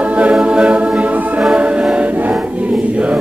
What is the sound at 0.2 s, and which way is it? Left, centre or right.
Choir, centre.